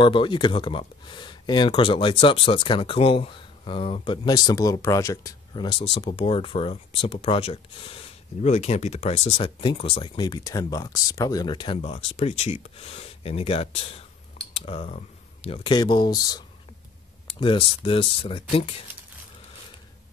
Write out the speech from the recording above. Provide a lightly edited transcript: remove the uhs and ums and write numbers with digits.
But you could hook them up. And of course it lights up, so that's kind of cool. But nice simple little project, or a nice little simple board for a simple project. And you really can't beat the price. This, I think, was like maybe 10 bucks, probably under 10 bucks. Pretty cheap. And you got the cables, this, and I think